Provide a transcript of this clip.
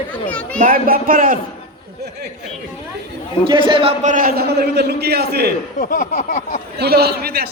নায়ক বাপ্পারাজ। কে সেই বাপ্পারাজ আমাদের ভিতরে লুকিয়ে আছে? খুঁজে পাচ্ছি।